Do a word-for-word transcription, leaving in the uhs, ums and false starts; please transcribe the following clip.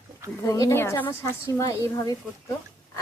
তো এটা হচ্ছে আমার শাশুড়িমা এইভাবে করতো।